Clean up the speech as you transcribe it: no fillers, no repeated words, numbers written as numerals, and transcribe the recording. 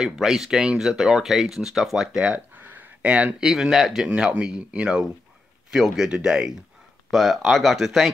Race games at the arcades and stuff like that. And even that didn't help me, you know, feel good today. But I got to thinking.